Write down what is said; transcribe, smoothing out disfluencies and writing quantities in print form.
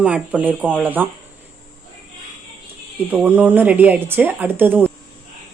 Add பண்ணியிருக்கோம், அவ்வளோதான். இப்போ ஒன்று ஒன்று ரெடி ஆகிடுச்சு. அடுத்ததும்.